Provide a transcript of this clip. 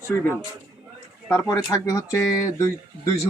Swivel. তারপরে থাকবে হচ্ছে দুই দুই।